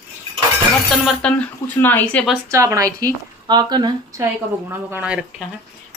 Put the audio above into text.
बर्तन वर्तन कुछ ना ही से, बस चाय बनाई थी आकर न, चाय का भगोना भगाना ही रखा है।